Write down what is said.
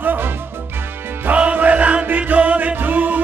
Todo el ámbito de tu.